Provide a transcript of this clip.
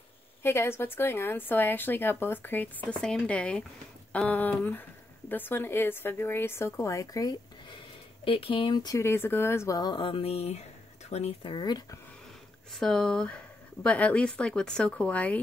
Hey guys, what's going on? So I actually got both crates the same day. This one is February's SoKawaii crate. It came 2 days ago as well, on the 23rd. So, but at least like with SoKawaii,